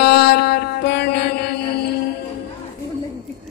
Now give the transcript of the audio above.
अर्पणम्।